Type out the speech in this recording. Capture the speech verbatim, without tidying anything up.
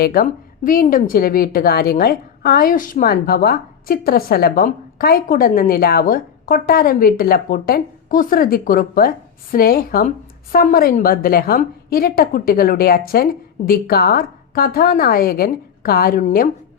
വേഗം, വീണ്ടും ചില വീട്ടുകാര്യങ്ങൾ, ആയുഷ്മാൻ ഭവ, ചിത്രശലഭം, കൈക്കുടന്ന നിലാവ്, കൊട്ടാരം വീട്ടിലപ്പൂട്ടൻ, കുസൃതിക്കുറുപ്പ്, സ്നേഹം, സമ്മർ ഇൻ ബത്ലഹേം, ഇരട്ടക്കുട്ടികളുടെ അച്ഛൻ, the car, കഥാനായകൻ, കാരുണ്യം.